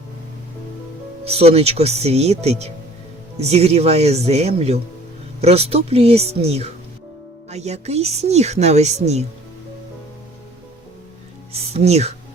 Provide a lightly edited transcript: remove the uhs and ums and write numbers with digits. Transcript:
Сонечко світить, зігріває землю, розтоплює сніг. А який сніг навесні? Сніг.